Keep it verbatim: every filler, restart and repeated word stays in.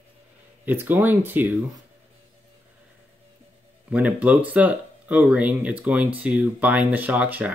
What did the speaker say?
It's going to, when it bloats the O-ring, it's going to bind the shock shaft.